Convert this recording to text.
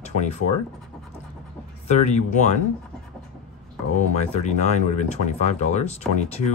24, 31. Oh, my 39 would have been $25. 22,